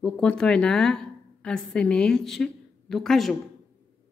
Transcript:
Vou contornar a semente do caju.